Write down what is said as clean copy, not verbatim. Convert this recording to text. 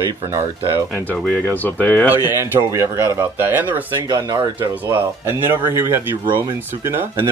For Naruto. And Tobi, I guess, up there, yeah. Oh yeah, and Tobi, I forgot about that. And the Rasengan Naruto as well. And then over here we have the Roman Sukuna. And then